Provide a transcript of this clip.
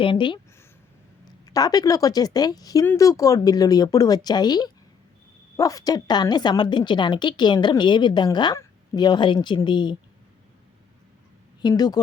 చేయండి. టాపిక్లోకి వచ్చేస్తే హిందూ కోడ్ బిల్లులు ఎప్పుడు వచ్చాయి? వక్ఫ్ చట్టాన్ని సమర్థించడానికి కేంద్రం ఏ విధంగా వ్యవహరించింది? హిందూ కోడ్.